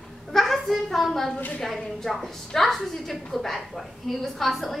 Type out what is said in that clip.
Rebecca soon fell in love with a guy named Josh. Josh was your typical bad boy. He was constantly